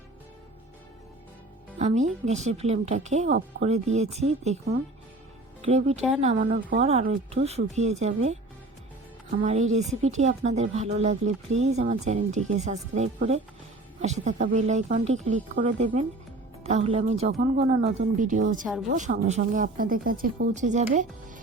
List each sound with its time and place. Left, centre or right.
1.8 s speech: right
5.6 s speech: right